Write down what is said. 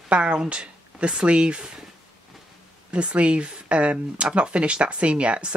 bound the sleeve. I've not finished that seam yet.